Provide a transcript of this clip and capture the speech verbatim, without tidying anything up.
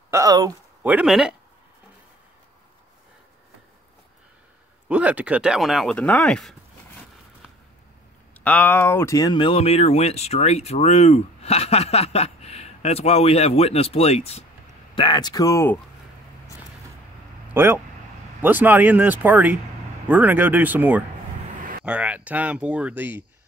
Uh-oh, wait a minute. We'll have to cut that one out with a knife. Oh, ten millimeter went straight through. That's why we have witness plates. That's cool. Well, let's not end this party. We're gonna go do some more. All right, time for the